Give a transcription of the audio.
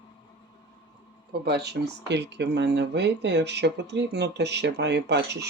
Побачимо, скільки в мене вийде. Якщо потрібно, то ще маю пачечку.